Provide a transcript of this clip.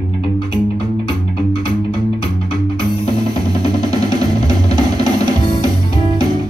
(no speech)